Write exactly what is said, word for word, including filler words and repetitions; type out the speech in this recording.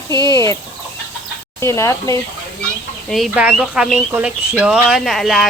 Hit. Yun at may, may bago kaming koleksyon na alaga.